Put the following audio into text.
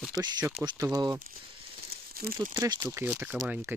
Ото що коштувало. Ну, тут три штуки, і отака маленька.